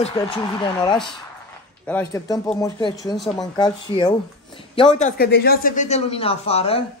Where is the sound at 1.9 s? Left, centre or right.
Centre.